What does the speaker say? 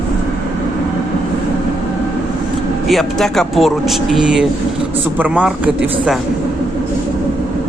І аптека поруч, і супермаркет, і все.